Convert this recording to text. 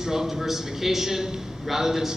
Drove diversification rather than